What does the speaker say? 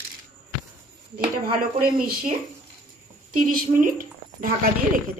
দিয়ে এটা ভালো করে মিশিয়ে 30 মিনিট ঢাকা দিয়ে রেখে দেবো।